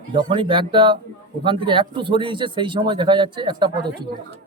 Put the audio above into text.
যখনই ব্যাগটা ওখান থেকে একটু সরিয়েছে, সেই সময় দেখা যাচ্ছে একটা পদচিহ্ন।